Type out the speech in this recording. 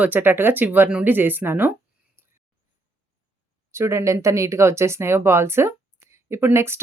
వచ్చేటట్టుగా చివరి నుండి చేసినాను. చూడండి ఎంత నీట్గా వచ్చేసినాయో బాల్స్. ఇప్పుడు నెక్స్ట్.